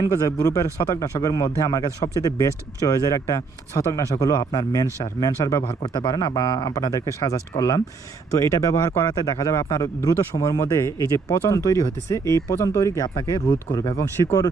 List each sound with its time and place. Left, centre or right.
0.0 s speech: left
6.0 s speech: left
7.5 s speech: left
8.4 s speech: left